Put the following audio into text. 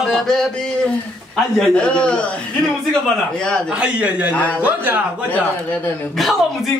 Baby. Ai, ai, ai, ai. Hii ni mzinga bana. Ai, ai, ai. Ngoja, ngoja. Gawa mzinga.